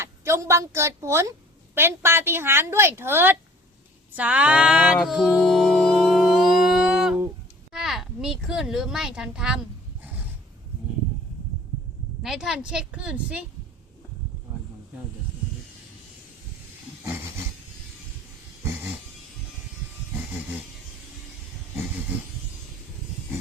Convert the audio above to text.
จงบังเกิดผลเป็นปาฏิหาริย์ด้วยเถิด สาธุ ถ้ามีคลื่นหรือไม่ท่านทำไหนท่านเช็คคลื่นสิ พรของเจ้าจะสำเร็จ